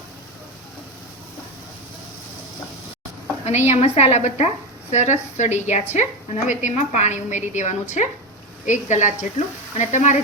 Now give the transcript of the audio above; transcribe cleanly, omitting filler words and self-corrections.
અને અહીંયા મસાલા બધા સરસ સડી ગયા છે અને હવે તેમાં પાણી ઉમેરી દેવાનું છે 1 ગ્લાસ જેટલું. અને તમારે